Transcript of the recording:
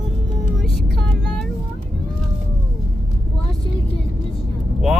Olmuş karlar var. Bu ağaçları kesmişler.